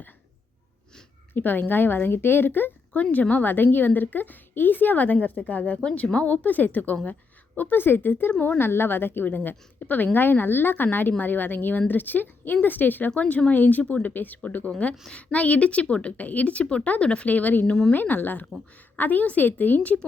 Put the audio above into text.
இப்போ வெங்காயம் வதங்கிட்டே இருக்குது. கொஞ்சமாக வதங்கி வந்திருக்கு. ஈஸியாக வதங்கிறதுக்காக கொஞ்சமாக உப்பு சேர்த்துக்கோங்க. உப்பு சேர்த்து திரும்பவும் நல்லா வதக்கி விடுங்க. இப்போ வெங்காயம் நல்லா கண்ணாடி மாதிரி வதங்கி வந்துருச்சு. இந்த ஸ்டேஜில் கொஞ்சமாக இஞ்சி பூண்டு பேஸ்ட் போட்டுக்கோங்க. நான் இடித்து போட்டுக்கிட்டேன். இடித்து போட்டால் அதோடய ஃப்ளேவர் இன்னுமுமே நல்லாயிருக்கும். அதையும் சேர்த்து இஞ்சி